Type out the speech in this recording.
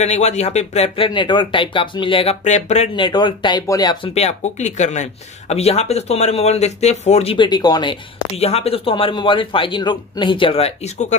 करने के बाद यहाँ पे preferred network type का ऑप्शन मिल जाएगा। Preferred network type वाले ऑप्शन पे आपको क्लिक करना है। अब यहाँ पे दोस्तों हमारे मोबाइल में देखते हैं 4G पे टिक ऑन है, तो यहाँ पे दोस्तों हमारे मोबाइल में 5G network नहीं चल रहा है। इसको।